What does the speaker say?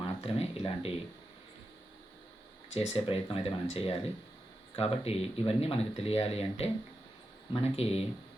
మాత్రమే ఇలాంటి చేసే ప్రయత్నం అయితే మనం చేయాలి. కాబట్టి ఇవన్నీ మనకు తెలియాలి అంటే మనకి.